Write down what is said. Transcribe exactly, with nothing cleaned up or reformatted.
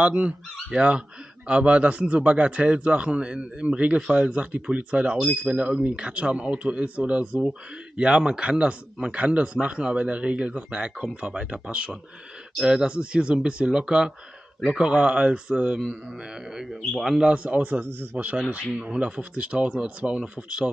Ja, aber das sind so Bagatellsachen. In, im Regelfall sagt die Polizei da auch nichts, wenn da irgendwie ein Katscher am Auto ist oder so. Ja, man kann das, man kann das machen, aber in der Regel sagt man, ja komm, fahr weiter, passt schon. Äh, das ist hier so ein bisschen locker, lockerer als ähm, äh, woanders, außer es ist es wahrscheinlich ein hundertfünfzigtausend oder zweihundertfünfzigtausend.